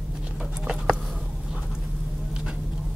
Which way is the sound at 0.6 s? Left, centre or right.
Centre.